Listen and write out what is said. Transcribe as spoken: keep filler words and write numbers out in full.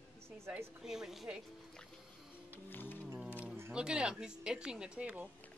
He sees ice cream and cake. Look at him. He's itching the table.